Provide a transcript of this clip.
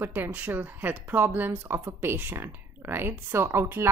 potential health problems of a patient, right? So